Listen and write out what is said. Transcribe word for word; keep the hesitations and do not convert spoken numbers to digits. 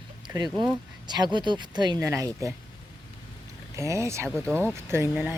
그리고 자구도 붙어 있는 아이들, 이렇게 자구도 붙어 있는 아이들.